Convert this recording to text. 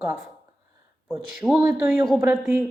Почули то його брати.